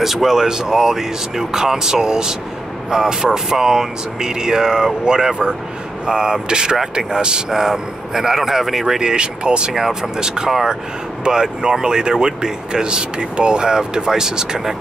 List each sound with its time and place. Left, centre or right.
0.0 s speech: centre
7.2 s speech: right
7.5 s speech: centre
9.0 s speech: right
9.8 s speech: centre